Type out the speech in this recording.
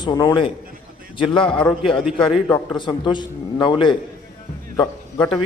सोनवणे, जिल्हा आरोग्य अधिकारी डॉक्टर संतोष नवले, गट.